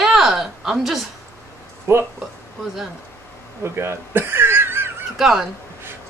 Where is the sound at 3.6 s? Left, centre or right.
Right.